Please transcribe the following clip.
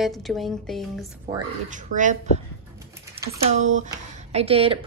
Doing things for a trip. So I did